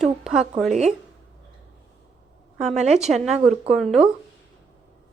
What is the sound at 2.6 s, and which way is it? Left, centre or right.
Speech, right.